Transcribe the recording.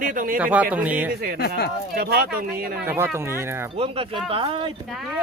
ที่ตรงนี้ เฉพาะตรงนี้ เป็นเขตพื้นที่พิเศษนะครับ เฉพาะตรงนี้นะครับ เฉพาะตรงนี้นะครับ โอ้ยมันก็เกินไป